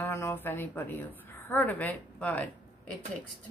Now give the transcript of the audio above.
I don't know if anybody have heard of it, but it takes